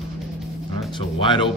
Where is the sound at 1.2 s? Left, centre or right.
Centre.